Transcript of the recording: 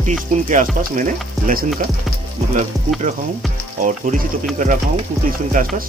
Teaspoon के आसपास मैंने लहसुन का मतलब कूट रखा हूँ और थोड़ी सी चॉपिंग कर रखा हूँ। 2 टीस्पून के आसपास।